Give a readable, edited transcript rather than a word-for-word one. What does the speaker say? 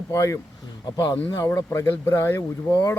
പായും. അപ്പോൾ അന്ന് അവിടെ പ്രഗത്ഭരായ ഒരുപാട്